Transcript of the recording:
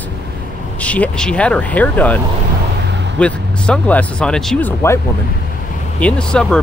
She had her hair done with sunglasses on, and she was a white woman in the suburbs.